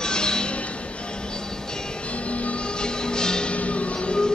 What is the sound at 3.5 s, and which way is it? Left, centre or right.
Music, left.